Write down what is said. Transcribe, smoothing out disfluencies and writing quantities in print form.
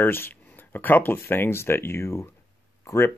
There's a couple of things that you grip.